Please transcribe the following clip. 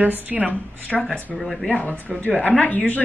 Just, you know, struck us. We were like, yeah, let's go do it. I'm not usually